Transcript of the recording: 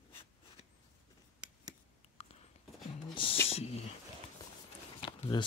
Let me see. This.